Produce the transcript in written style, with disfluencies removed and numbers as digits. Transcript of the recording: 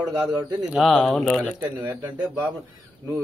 కాదు కాబట్టి నేను అవును. కరెక్ట్. నువ్వు ఏంటంటే బాబు నువ్వు.